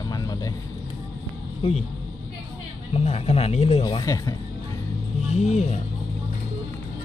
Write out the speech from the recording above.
น้ำมันหมดเลย เฮ้ย มันหนาขนาดนี้เลยเหรอวะ เฮีย